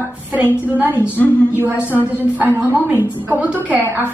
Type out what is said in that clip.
frente do nariz. E o restante a gente faz normalmente. Como tu quer a